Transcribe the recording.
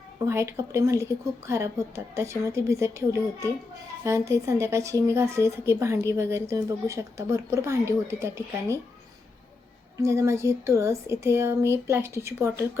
White कपडे म्हणले की खूप खराब होतात, त्याच्यामुळे ती भिजत ठेवली होती. त्यानंतर संध्याकाळची मी घासलेली सगळी भांडी वगैरे तुम्ही बघू शकता, भरपूर भांडी होती त्या ठिकाणी. नंतर माझी तुळस, इथे मी प्लास्टिकची बॉटल.